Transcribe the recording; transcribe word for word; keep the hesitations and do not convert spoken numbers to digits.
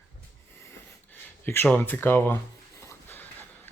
Якщо вам цікаво.